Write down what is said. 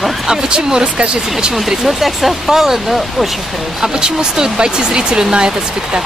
А почему, расскажите, почему третий? Ну, так совпало, но очень хорошо. А почему стоит пойти зрителю на этот спектакль?